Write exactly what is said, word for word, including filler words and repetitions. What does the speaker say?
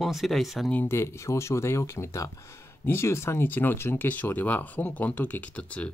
本世代さんにんで表彰台を決めた。にじゅうさんにちの準決勝では香港と激突。